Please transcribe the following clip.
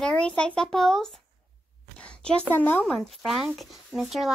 I suppose? Just a moment, Frank, Mr.